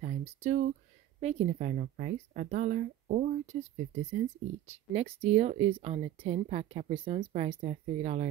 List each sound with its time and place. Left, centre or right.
0.0 s speech: right